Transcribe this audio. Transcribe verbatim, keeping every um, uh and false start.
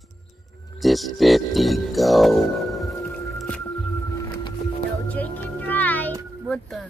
This fifty go. No drink and drive. What the?